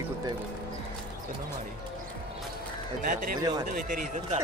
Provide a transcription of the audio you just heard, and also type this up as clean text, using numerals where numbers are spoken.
कुत्ते को। तैनूं मारी। मैं तेरे व्लॉग दे विच तेरी इज्जत कर।